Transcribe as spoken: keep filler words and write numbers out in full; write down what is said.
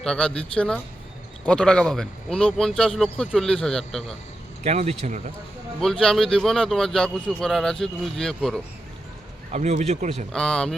টাকা দিচ্ছে না। কত টাকা পাবেন? উনপঞ্চাশ লক্ষ চল্লিশ হাজার টাকা। কেন দিচ্ছেন ওটা? বলছে আমি দেবো না, তোমার যা কিছু করার আছে তুমি গিয়ে করো। আপনি অভিযোগ করেছেন? আ, আমি।